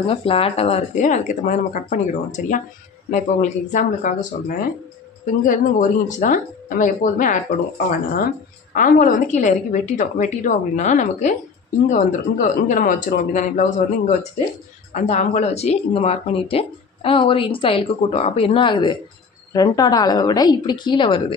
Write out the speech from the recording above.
ஃப்ளாட்டாக தான் இருக்குது, அதுக்கேற்ற மாதிரி நம்ம கட் பண்ணிக்கிடுவோம். சரியா? நான் இப்போ உங்களுக்கு எக்ஸாம்பிளுக்காக சொல்கிறேன். இப்போ இங்கேருந்து இங்கே 1 இன்ச் தான் நம்ம எப்போதுமே ஆட் பண்ணுவோம். ஆனால் ஆம்போலை வந்து கீழே இறக்கி வெட்டிட்டோம் அப்படின்னா நமக்கு இங்கே வந்துடும். இங்கே நம்ம வச்சுருவோம். அப்படி தானே? ப்ளவுஸை வந்து இங்கே வச்சுட்டு அந்த ஆம்போலை வச்சு இங்கே மார்க் பண்ணிவிட்டு 1 இன்ச் தையலுக்கு கூட்டுவோம். அப்போ என்ன ஆகுது, ஃப்ரண்ட்டோட அளவை விட இப்படி கீழே வருது.